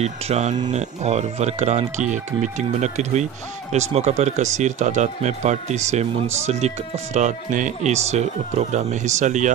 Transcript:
लीडरान और वर्करान की एक मीटिंग मुनक्किद हुई। इस मौका पर कसीर तादाद में पार्टी से मुंसलिक अफराद ने इस प्रोग्राम में हिस्सा लिया।